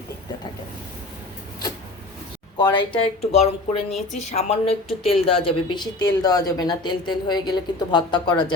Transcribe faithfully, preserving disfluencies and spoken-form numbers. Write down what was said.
দেখতে থাকেন। কড়াইটা একটু গরম করে নিয়েছি, সামান্য একটু তেল দেওয়া যাবে, বেশি তেল দেওয়া যাবে না, তেল তেল হয়ে গেলে কিন্তু ভর্তা করা যাবে।